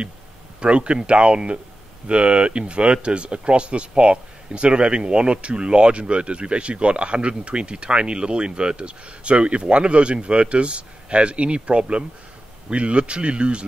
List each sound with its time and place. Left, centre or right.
0.6 s speech: right